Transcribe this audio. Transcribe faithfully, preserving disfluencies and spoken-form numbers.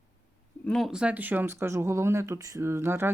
Ну, знаєте, що я вам скажу? Головне тут е, наразі.